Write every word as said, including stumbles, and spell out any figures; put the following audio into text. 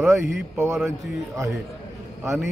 ही पवारांची आहे आणि.